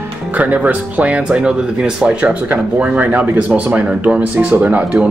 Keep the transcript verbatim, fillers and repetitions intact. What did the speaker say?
Carnivorous plants. I know that the Venus flytraps are kind of boring right now because most of mine are in dormancy, so they're not doing